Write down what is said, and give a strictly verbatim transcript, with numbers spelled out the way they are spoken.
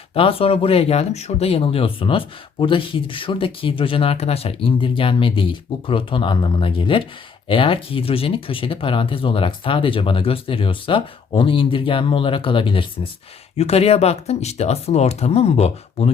Daha sonra buraya geldim. Şurada yanılıyorsunuz. Burada hidro, şuradaki hidrojen arkadaşlar indirgenme değil. Bu proton anlamına gelir. Eğer ki hidrojeni köşeli parantez olarak sadece bana gösteriyorsa onu indirgenme olarak alabilirsiniz. Yukarıya baktım, işte asıl ortamım bu. Bunu